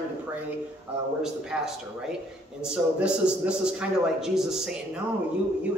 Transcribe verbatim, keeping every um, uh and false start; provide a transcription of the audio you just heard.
To pray, uh, where's the pastor, right? And so this is this is kind of like Jesus saying, no, you, you